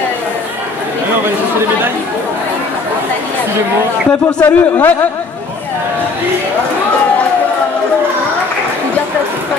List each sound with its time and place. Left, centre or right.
4.4 s a man's voice: left